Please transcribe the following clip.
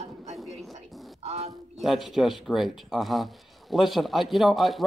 I'm very sorry. Yes. That's just great. Uh-huh. Listen,